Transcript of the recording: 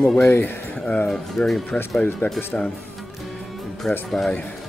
Away very impressed by Uzbekistan, impressed by